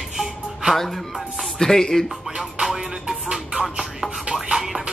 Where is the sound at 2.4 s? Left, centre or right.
Centre.